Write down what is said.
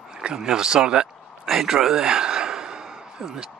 Come the other side of that hedgerow there. Found this.